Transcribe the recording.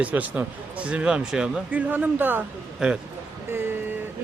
Resmi açıklama. Sizin var mı şey abla? Gül Hanım da Evet.